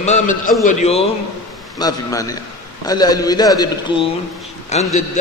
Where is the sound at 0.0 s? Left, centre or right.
Centre.